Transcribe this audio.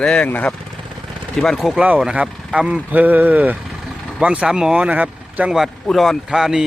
ดงนะครับ ที่บ้านโคกเล่านะครับอำเภอ วังสามหมอนะครับ จังหวัดอุดรธานี